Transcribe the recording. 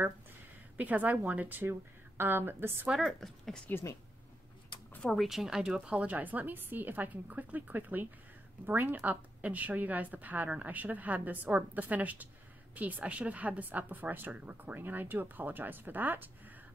Because I wanted to. The sweater, excuse me, for reaching, I do apologize. Let me see if I can quickly bring up and show you guys the pattern. I should have had this, or the finished piece. I should have had this up before I started recording, and I do apologize for that.